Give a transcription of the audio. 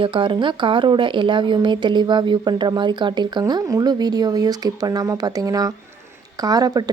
காருங்க. காரோட எல்லா வியூமே தெளிவாக வியூ பண்ணுற மாதிரி காட்டியிருக்காங்க. முழு வீடியோவையும் ஸ்கிப் பண்ணாமல் பார்த்தீங்கன்னா காரை பற்றி.